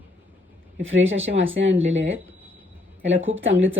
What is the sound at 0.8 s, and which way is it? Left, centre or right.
Speech, right.